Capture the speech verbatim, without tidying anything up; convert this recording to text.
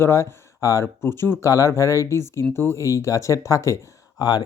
হয় আর প্রচুর colour varieties কিন্তু এই গাছের থাকে। আর।